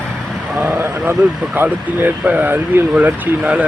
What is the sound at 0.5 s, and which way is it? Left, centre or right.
Speech, right.